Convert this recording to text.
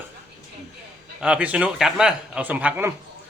พิษณุจัดมา เอาสมผักมานำ